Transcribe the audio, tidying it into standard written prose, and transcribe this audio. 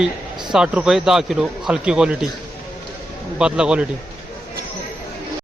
60 रुपये 10 किलो, हलकी क्वालिटी, बदला क्वालिटी.